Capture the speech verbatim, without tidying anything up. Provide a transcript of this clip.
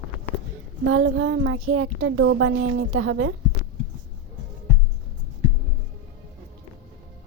ভালোভাবে মাখিয়ে একটা ডো বানিয়ে নিতে হবে।